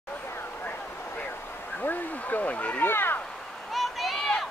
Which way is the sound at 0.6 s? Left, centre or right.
Left.